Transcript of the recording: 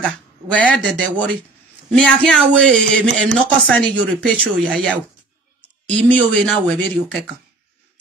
Wẹ dẹdẹ worry. Mẹ a khian wẹ emwi ne ọ concern Iyore page ya ya o. I miẹn ovbe na wẹ vberriọ kẹkan.